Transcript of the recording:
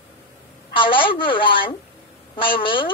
Hello everyone, my name